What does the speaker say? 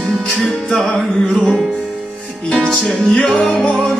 그 땅으로 이젠 영원.